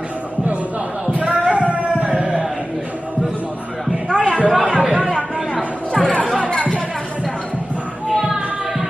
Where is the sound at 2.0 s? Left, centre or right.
Right.